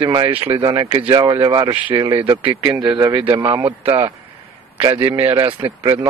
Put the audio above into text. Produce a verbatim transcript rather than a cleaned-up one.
Išli do neke đavolje varoši ili do Kikinde da vide mamuta, kad im je Resnik pred.